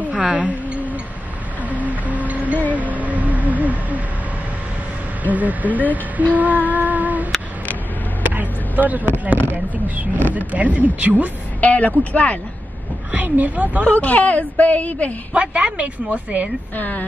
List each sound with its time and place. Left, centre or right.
0.1 s a sound: right
1.7 s music: right
2.7 s a sound: right
5.2 s speech: right
8.2 s a sound: right
9.5 s speech: right
11.6 s speech: left
13.1 s a woman's voice: right
13.8 s speech: left
15.3 s a woman's voice: right
16.7 s speech: left